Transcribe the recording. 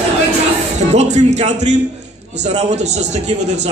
Готвим кадри за работа с такива деца.